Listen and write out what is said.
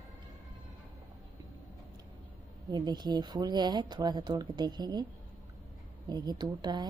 ये देखिए फूल गया है, थोड़ा सा तोड़ के देखेंगे। ये देखिए टूट रहा है।